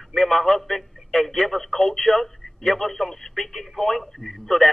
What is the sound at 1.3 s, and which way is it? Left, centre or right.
Speech, left.